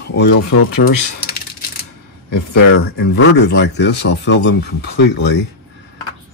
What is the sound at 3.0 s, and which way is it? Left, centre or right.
Speech, left.